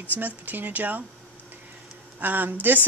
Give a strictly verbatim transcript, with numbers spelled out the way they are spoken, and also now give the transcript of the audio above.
Smith Patina Gel. Um, this